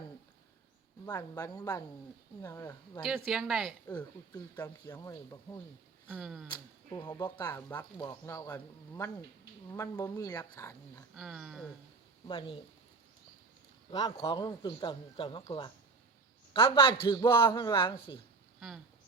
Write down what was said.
บ้านบันบ้านอิหยังล่ะบ้าน จื่อเสียงได้ เออกูจื่อจำเสียงไว้บักหุ้ย อืม กูเขาบอกกล้าบักบอกเนาะว่ามันบ่มีหลักฐานนะ อืม เออบัดนี้วางของลงตึงตังตึงตังมันก็ว่า กลับบ้านถือบ่มันวาจั่งสิ อืม